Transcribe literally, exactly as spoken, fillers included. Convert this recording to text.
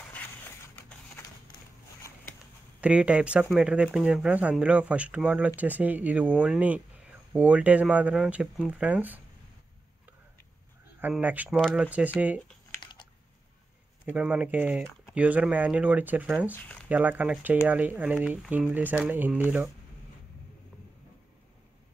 Three types of metre తెప్పించాను friends. అందులో first model వచ్చేసి ఇది ఓన్లీ వోల్టేజ్ మాత్రం చెప్తుంది friends. And next model వచ్చేసి ఇక్కడ మనకి యూజర్ మాన్యువల్ కూడా ఇచ్చారు ఫ్రెండ్స్, ఎలా కనెక్ట్ చేయాలి అనేది ఇంగ్లీష్ అండ్ హిందీలో.